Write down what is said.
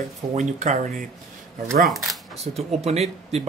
For when you're carrying it around. So to open it, the